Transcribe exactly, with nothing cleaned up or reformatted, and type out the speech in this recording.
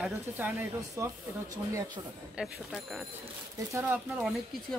এটা হচ্ছে চায়না, এটা সফট, এটা হচ্ছে অনলি একশো টাকা। একশো টাকা, আচ্ছা। এছাড়াও আপনার অনেক কিছু।